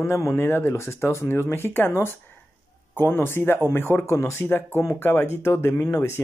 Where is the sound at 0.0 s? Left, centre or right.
Left.